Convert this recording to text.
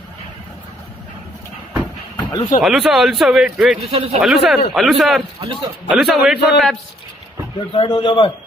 Allu sir, Allu sir, Allu sir, wait, wait. Allu sir, Allu sir, Allu sir, wait for paps. Side हो जाओ भाई।